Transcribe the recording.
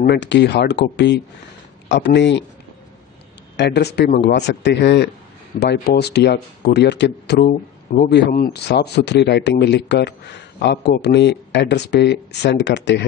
की hard copy अपनी address पे मंगवा सकते हैं बाय पोस्ट या कुरियर के थ्रू। वो भी हम साफ़ सुथरी राइटिंग में लिखकर आपको अपने एड्रेस पे सेंड करते हैं।